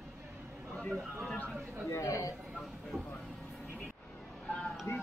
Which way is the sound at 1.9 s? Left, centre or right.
Left.